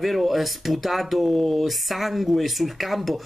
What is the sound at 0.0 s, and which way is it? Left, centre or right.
Speech, centre.